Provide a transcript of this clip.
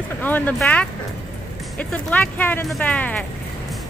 Oh, in the back? It's a black cat in the back.